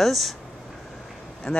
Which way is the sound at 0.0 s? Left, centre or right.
Centre.